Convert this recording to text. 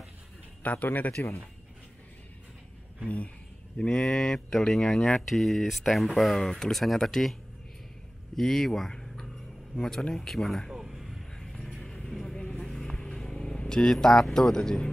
Tatonya tadi mana? Ini telinganya di stempel. Tulisannya tadi Iwa. Macamnya gimana? Di tato tadi.